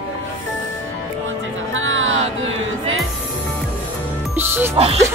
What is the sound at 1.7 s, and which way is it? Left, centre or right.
Music, right.